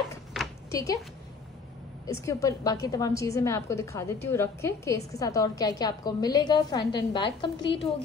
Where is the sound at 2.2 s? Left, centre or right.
Centre.